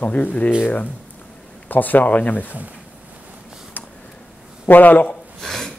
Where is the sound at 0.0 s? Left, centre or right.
Left.